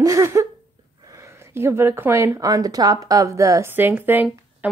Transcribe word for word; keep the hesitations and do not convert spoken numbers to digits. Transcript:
You can put a coin on the top of the sink thing.